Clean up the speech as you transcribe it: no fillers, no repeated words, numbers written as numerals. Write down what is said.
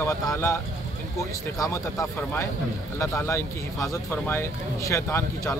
ताला इनको इस्तिकामत अता फ़रमाए, अल्लाह ताला इनकी हिफाजत फ़रमाए, शैतान की चालों।